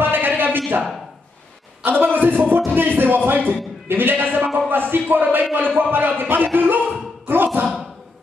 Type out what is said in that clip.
Pale katika vita. And the Bible says for 40 days they were fighting. Biblia inasema kwamba kwa siku 40 walikuwa pale wakipiga. But if you look closer,